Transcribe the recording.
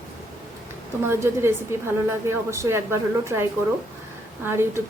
তোমাদের যদি রেসিপি ভালো লাগে অবশ্যই একবার হলেও ট্রাই করো। আর ইউটিউব।